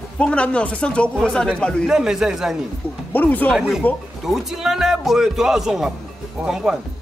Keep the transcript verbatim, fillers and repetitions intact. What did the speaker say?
Mpo nga na bino soixante okomosala neti baloye. Problème eza eza nini? Boni buzoba boye ko? Touti nga na ye boye, toazonga boye, ocomprendre?